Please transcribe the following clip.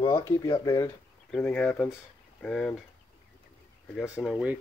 Well, I'll keep you updated if anything happens, and I guess in a week.